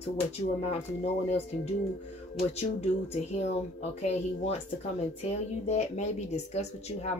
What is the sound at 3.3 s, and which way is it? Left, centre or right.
Speech, left.